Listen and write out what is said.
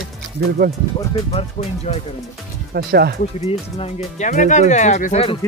बिल्कुल। और फिर बर्फ को एंजॉय करेंगे। अच्छा। कुछ रील्स बनाएंगे। कैमरा कहाँ लगाया आपने सर?